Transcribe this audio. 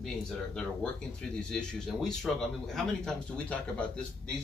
Beings that are working through these issues, and we struggle. I mean, how many times do we talk about these